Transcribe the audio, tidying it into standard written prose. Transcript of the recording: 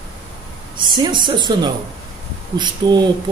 Sensacional. Custou por